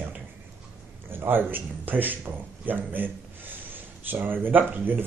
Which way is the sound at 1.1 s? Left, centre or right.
Right.